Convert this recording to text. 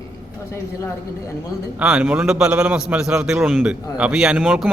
ആരൊക്കെയുണ്ട്? അനുമോളുണ്ട്. ആ, അനുമോളുണ്ട്, പല പല മത്സരാർത്ഥികളുണ്ട്. അപ്പോൾ ഈ അനുമോൾക്ക്.